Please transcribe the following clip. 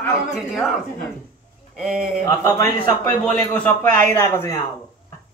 एकचोटि हो। ए। तपाईँले सबै बोलेको सबै आइरहेको छ यहाँ अब।